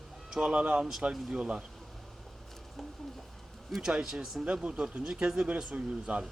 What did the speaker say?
Çuvalları almışlar gidiyorlar. 3 ay içerisinde bu dördüncü kez de böyle söylüyoruz abi.